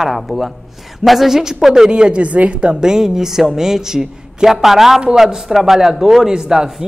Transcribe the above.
Parábola. Mas a gente poderia dizer também, inicialmente, que a parábola dos trabalhadores da